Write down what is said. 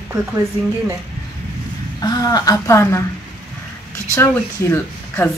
Kwekwe zingine? Hapana. Kichawi kazi.